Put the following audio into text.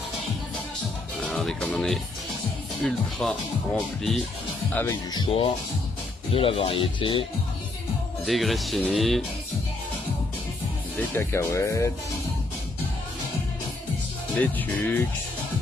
Regardez comme on est ultra rempli avec du choix, de la variété, des grissini, des cacahuètes, des tucs.